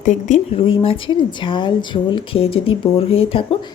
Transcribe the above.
প্রত্যেক দিন রুই মাছের ঝাল ঝোল খেয়ে যদি বোর হয়ে থাকো,